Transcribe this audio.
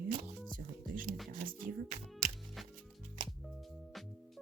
Цього тижня для вас, діви.